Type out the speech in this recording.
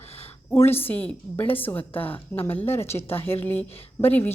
ಉಳಿಸಿ ಬೆಳೆಸುವತ್ತ ನಮ್ಮೆಲ್ಲರ ಚಿತ್ತ ಇರಲಿ. ಬರೀ.